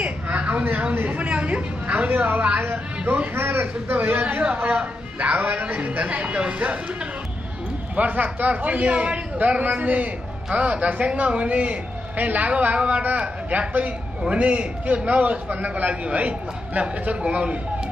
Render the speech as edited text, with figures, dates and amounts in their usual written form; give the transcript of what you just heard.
आउने आउने आउने। अब आज गहुँ खाएर शुद्ध भइहाल्यो, अब धागोबाट नै झन् शुद्ध हुन्छ। वर्षा तर्सिने, डर मान्ने, झस्याङ्ग हुने, कहीँ लागो भागोबाट झ्याप्पै हुने त्यो नहोस् भन्नको लागि हो है। ल यसरी घुमाउनु।